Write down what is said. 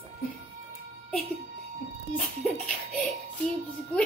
Keep.